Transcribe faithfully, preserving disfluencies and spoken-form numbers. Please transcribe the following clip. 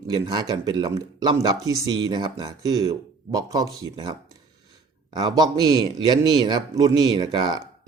เหรียญหากันเป็นลำลำดับที่ สี่ นะครับนะคือบล็อกท่อขีดนะครับ อ่าบล็อกนี่เหรียญนี่นะครับรุ่นนี้แล้วก็